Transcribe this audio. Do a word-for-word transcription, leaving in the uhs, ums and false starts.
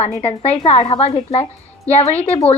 पाणी टंचाईचा आढावा घेतलाय. यावेळी ते बोलत.